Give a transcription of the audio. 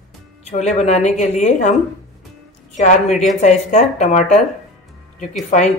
छोले बनाने के लिए हम 4 मीडियम साइज़ का टमाटर जो कि फाइन।